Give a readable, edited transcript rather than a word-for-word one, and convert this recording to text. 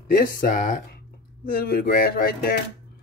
This side, a little bit of grass right there.